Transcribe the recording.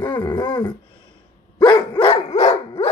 (no speech)